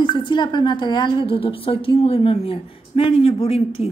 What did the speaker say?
Se cila prej materialeve do dobësojë tingullin më mirë. Merrni një burim.